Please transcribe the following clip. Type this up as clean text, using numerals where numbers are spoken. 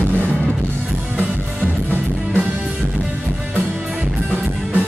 (no speech)